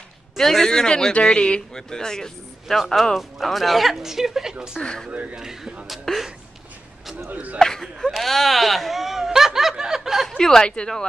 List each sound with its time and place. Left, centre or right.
0.4 s speech: centre
2.8 s speech: centre
7.2 s speech: right
7.5 s speech: centre
8.2 s snicker: centre
10.2 s speech: centre